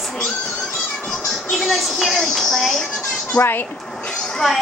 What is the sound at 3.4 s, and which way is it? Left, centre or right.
Speech, left.